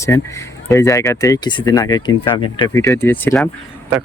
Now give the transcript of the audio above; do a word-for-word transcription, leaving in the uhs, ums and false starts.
এই জায়গাতেই কিছুদিন আগে কিন্তু আমি একটা ভিডিও দিয়েছিলাম। তখন।